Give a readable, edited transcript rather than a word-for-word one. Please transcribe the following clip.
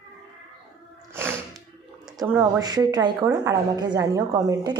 তোমরা অবশ্যই ট্রাই করো আর আমাকে জানিও কমেন্টে।